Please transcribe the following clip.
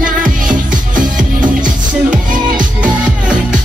Line. Baby, just surrender.